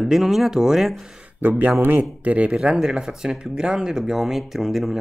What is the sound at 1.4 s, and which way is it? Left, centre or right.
Speech, right.